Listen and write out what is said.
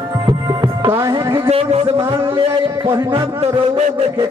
काहे कि जोन सामान ले आई पहिनब तो रउए देखे।